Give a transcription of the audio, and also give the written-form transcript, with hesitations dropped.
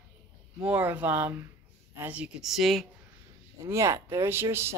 More of, as you can see. And yeah, there's your